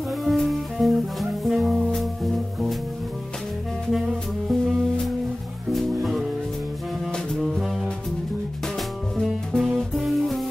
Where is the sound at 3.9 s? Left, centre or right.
Centre.